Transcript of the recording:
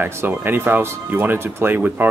So any files you wanted to play with Power